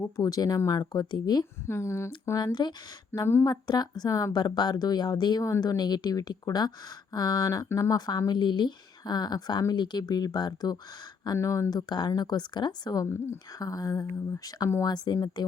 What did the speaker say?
ಪೂಜೆನ ಮಾಡ್ಕೋತೀವಿ. ಅಂದರೆ ನಮ್ಮ ಹತ್ರ ಬರಬಾರ್ದು, ಯಾವುದೇ ಒಂದು ನೆಗೆಟಿವಿಟಿ ಕೂಡ ನಮ್ಮ ಫ್ಯಾಮಿಲಿಗೆ ಬೀಳಬಾರ್ದು ಅನ್ನೋ ಒಂದು ಕಾರಣಕ್ಕೋಸ್ಕರ. ಸೊ ಅಮಾವಾಸ್ಯೆ ಮತ್ತು.